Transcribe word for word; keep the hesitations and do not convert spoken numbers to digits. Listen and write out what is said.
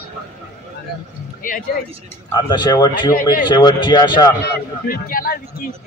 आता शेवटची उमेद, शेवटची आशा.